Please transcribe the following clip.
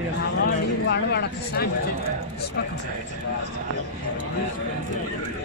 هغه ډېر واړه واړه کسان سپکه.